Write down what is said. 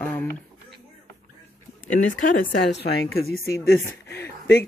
And it's kind of satisfying because you see this big